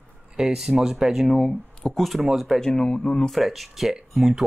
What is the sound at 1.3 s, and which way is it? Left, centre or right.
Speech, centre.